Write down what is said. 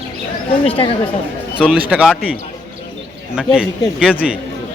40 টাকা করে। 40 টাকা আটি নাকি? KG, KG. কেজি।